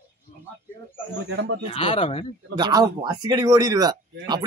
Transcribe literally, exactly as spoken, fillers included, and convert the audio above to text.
உங்களுக்கு இடம் பார்த்து யார் அவன்? அசிக்கடி ஓடிடுவேன்.